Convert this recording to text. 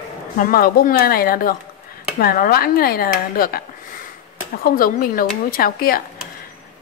Nó mở bung ra này là được. Và nó loãng như này là được ạ. Nó không giống mình nấu cháo kia.